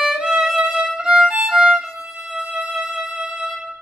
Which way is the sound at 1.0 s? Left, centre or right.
Centre.